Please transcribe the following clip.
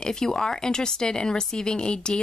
If you are interested in receiving a daily